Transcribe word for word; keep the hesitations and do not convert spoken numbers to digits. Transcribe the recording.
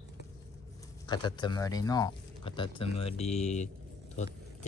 カタツムリのカタツムリ取って。